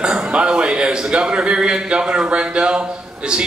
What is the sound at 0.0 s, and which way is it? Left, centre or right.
A man's voice, centre.